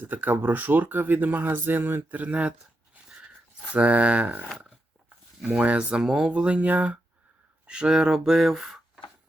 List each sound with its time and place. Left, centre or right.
0.0 s speech: right
3.7 s speech: right
5.5 s speech: right
6.0 s speech: centre
6.3 s speech: right
7.7 s speech: centre